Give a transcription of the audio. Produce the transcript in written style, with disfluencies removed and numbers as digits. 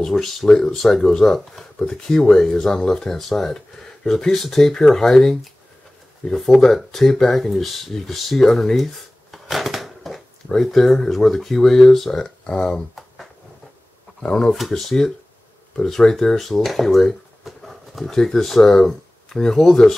Which side goes up, but the keyway is on the left-hand side. There's a piece of tape here hiding. You can fold that tape back and you can see underneath. Right there is where the keyway is. I don't know if you can see it, but it's right there. It's a little keyway. You take this, when you hold this,